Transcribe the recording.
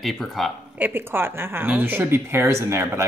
Apricot. เอพิคอตนะคะ And then there should be pears in there, but I